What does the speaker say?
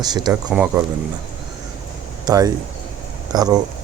সেটা ক্ষমা করবেন না। তাই কারো।